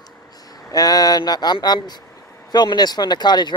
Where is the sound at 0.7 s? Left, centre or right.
Left.